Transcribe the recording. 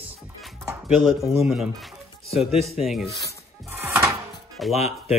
Billet aluminum. So this thing is a lot thicker.